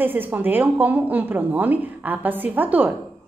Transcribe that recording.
Vocês responderam como um pronome apassivador.